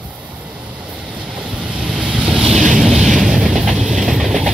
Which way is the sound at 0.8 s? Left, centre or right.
Right.